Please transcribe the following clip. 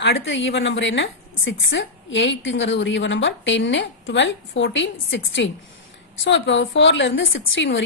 அடுத்த even number என்ன? 6. 8ங்கிறது ஒரு even number. 10, 12, 14, 16. So இப்போ 4ல இருந்து 16 வரைக்கும்.